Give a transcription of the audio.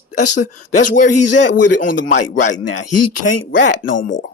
That's where he's at with it on the mic right now. He can't rap no more.